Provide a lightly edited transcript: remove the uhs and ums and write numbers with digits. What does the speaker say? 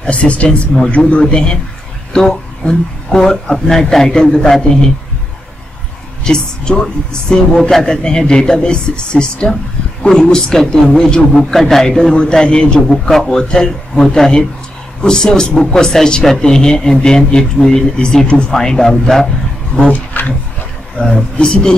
Assistants मौजूद होते हैं, तो उनको अपना टाइटल बताते हैं, जिस जो से वो क्या करते हैं, डेटाबेस सिस्टम को यूज़ करते हुए जो बुक का टाइटल होता है, जो बुक का ऑथर होता है, उससे उस बुक को सर्च करते हैं and then it will easy to find out the book। इसी तरीके।